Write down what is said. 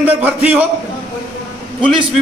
अंदर भर्ती हो, पुलिस।